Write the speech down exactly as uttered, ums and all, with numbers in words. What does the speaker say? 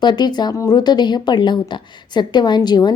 पतीचा मृतदेह पडला होता. सत्यवान जिवंत.